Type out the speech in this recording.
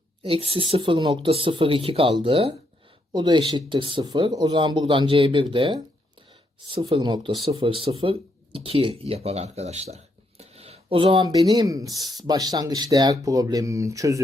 Eksi 0.02 kaldı. O da eşittir 0. O zaman buradan C1 de 0.002 yapar arkadaşlar. O zaman benim başlangıç değer problemimin çözümü.